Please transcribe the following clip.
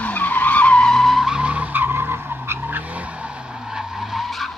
(no speech)